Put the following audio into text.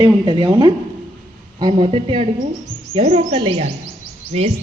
ఉంటుంది, అవునా? ఆ మొదటి అడుగు ఎవరో ఒకళ్ళు వేయాలి. వేస్తే.